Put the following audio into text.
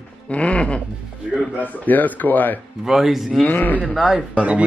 You're gonna mess up. Yes, Kawhi. Bro, he's using a knife.